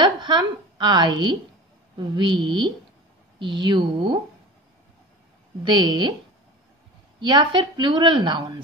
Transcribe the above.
जब हम आई, we, you, दे या फिर प्लूरल नाउन्स।